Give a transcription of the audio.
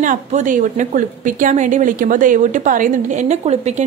അപ്പു ദേവൂട്ടിനെ കുളിപ്പിക്കാൻ വേണ്ടി വിളിക്കുമ്പോൾ ദേവൂട്ടി പറയുന്നുണ്ട്, എന്നെ കുളിപ്പിക്കാൻ.